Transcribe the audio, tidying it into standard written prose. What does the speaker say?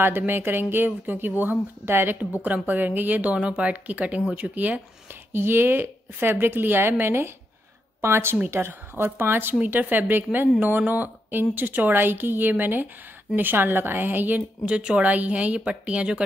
बाद में करेंगे क्योंकि वो हम डायरेक्ट बुकरम पर करेंगे। ये दोनों पार्ट की कटिंग हो चुकी है। ये फैब्रिक लिया है मैंने 5 मीटर और 5 मीटर फैब्रिक में 9-9 इंच चौड़ाई की ये मैंने निशान लगाए हैं। ये जो चौड़ाई है, ये पट्टियाँ जो